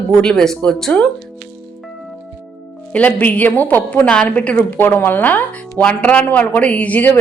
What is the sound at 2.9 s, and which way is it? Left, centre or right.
Speech, centre.